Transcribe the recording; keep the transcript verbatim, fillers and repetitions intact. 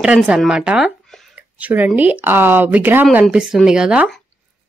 Entrance అన్నమాట. చూడండి, ఆ విగ్రహం కనిపిస్తుంది కదా.